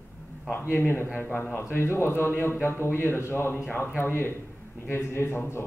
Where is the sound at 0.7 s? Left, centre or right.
Left.